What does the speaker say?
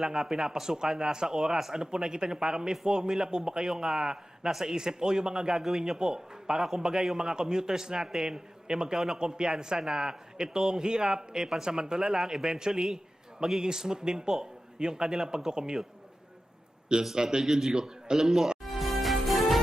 Pinapasukan na sa oras. Ano po nakikita nyo? Parang may formula po ba kayong nasa isip o yung mga gagawin nyo po para kumbaga yung mga commuters natin eh magkaroon ng kumpiyansa na itong hirap eh pansamantala lang, eventually magiging smooth din po yung kanilang pagko-commute? Yes, thank you, Jigo. Alam mo,